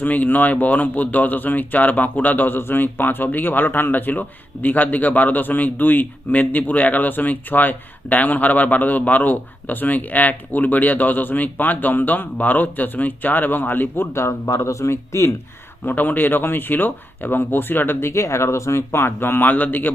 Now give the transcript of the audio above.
9, বহরমপুর 10.4, বাঁকুড়া 10.5, সব দিকে ভালো ঠান্ডা ছিল। দীঘার দিকে 12.2, মেদিনীপুরে 11.6, ডায়মন্ড হারবার 12.1, উলুবেড়িয়া 10.5, দমদম 12.4 এবং আলিপুর 12.3, মোটামুটি এরকমই ছিল। এবং বসিরহাটের দিকে 11.5, মালদার দিকে।